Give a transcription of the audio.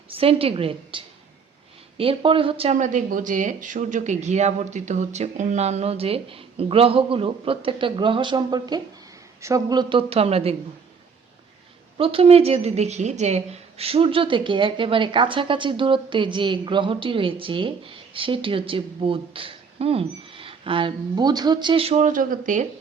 Centigrade. এরপরে হচ্ছে আমরা দেখব যে সূর্যকে ঘিরে আবর্তিত হচ্ছে অন্যান্য যে গ্রহগুলো, প্রত্যেকটা গ্রহ সম্পর্কে সবগুলো তথ্য আমরা দেখব। প্রথমে যদি দেখি যে সূর্য থেকে একেবারে কাছাকাছি দূরত্বে যে গ্রহটি রয়েছে সেটি হচ্ছে বুধ। আর বুধ হচ্ছে সৌরজগতের।